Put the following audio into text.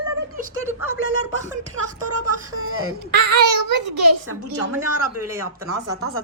Göstereyim ablalar, bakın traktora bakın. Araba geçti. Sen bu camı ne ara böyle yaptın Azat? Azat.